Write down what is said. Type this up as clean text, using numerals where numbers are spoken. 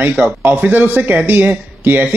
कब। ऑफिसर उससे कहती है कि ऐसी